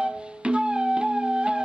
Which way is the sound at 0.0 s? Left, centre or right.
Right.